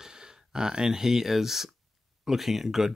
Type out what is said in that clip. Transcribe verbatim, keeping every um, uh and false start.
Uh, and he is looking good.